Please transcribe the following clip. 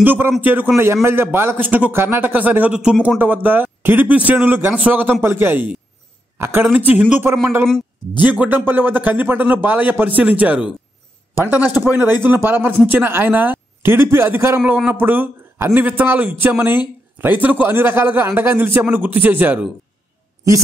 హిందూపురం చేరుకున్న ఎమ్మెల్యే బాలకృష్ణకు కర్ణాటక సరిహద్దు తుమ్ముకుంట వద్ద టీడీపీ శ్రేణులు ఘన స్వాగతం పలికాయి. అక్కడి నుంచి హిందూపురం మండలం జి గుడ్డంపల్లి వద్ద కంది పంటను బాలయ్య పరిశీలించారు. పంట నష్టపోయిన రైతులను పరామర్శించిన ఆయన టీడీపీ అధికారంలో ఉన్నప్పుడు అన్ని విత్తనాలు ఇచ్చామని, రైతులకు అన్ని రకాలుగా అండగా నిలిచామని గుర్తు చేశారు. ఈ